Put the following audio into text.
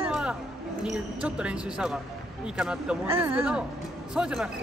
はちょっと練習した方がいいかなって思うんですけど、そうじゃなくて。